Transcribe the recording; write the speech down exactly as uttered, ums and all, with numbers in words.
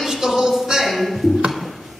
The whole thing.